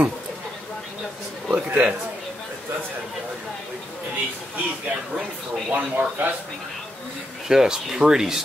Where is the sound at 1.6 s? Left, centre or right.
Right.